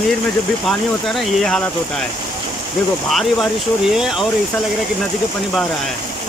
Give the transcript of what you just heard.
कश्मीर में जब भी पानी होता है ना, ये हालत होता है। देखो भारी बारिश हो रही है और ऐसा लग रहा है कि नदी का पानी बह रहा है।